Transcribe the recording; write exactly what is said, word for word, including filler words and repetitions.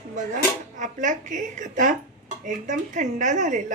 बघा, आपला केक आता एकदम थंड झालेला.